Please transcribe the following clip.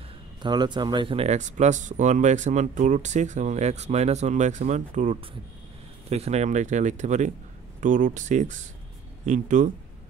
তাহলে হচ্ছে আমরা এখানে x plus one by এক্সের মান 2 √6 এবং x minus one by এক্সের মান 2 √5। তো এখানে আমরা এটা লিখতে পারি 2 √6 ইন্টু।